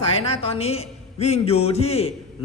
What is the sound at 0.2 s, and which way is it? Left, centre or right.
A woman's voice, centre.